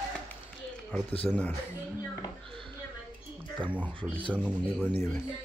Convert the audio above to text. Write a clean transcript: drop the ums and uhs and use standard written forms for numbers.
Artesanal. Estamos realizando un muñeco de nieve.